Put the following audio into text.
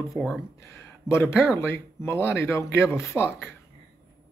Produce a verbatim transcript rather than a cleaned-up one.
For him. But apparently, Melania don't give a fuck.